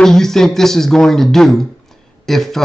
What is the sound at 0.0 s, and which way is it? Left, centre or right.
Speech, centre.